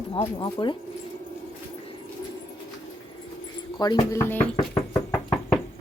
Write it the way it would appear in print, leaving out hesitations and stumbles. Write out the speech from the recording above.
ভ ভ করে। করিম বেল নেই।